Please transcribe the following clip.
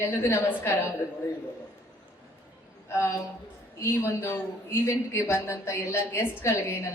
ಎಲ್ಲರಿಗೂ ನಮಸ್ಕಾರ. ಈ ಒಂದು ಈವೆಂಟ್ಗೆ ಬಂದಂತ ಎಲ್ಲ ಗೆಸ್ಟ್ಗಳಿಗೆ ನನ್ನ.